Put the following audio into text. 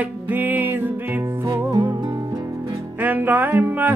This before, and I'm